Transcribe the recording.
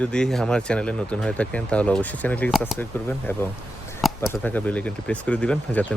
যদি আমার চ্যানেলে নতুন হয়ে থাকেন তাহলে অবশ্যই চ্যানেলটিকে সাবস্ক্রাইব করবেন এবং পাশে থাকা বেল আইকনটি প্রেস করে দিবেন, যাতে।